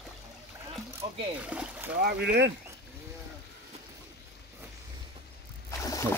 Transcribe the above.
Okay. All right, we in.